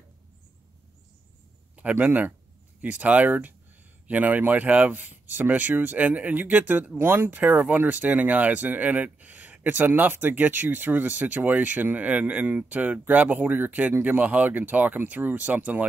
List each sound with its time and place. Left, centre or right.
1.8 s speech: right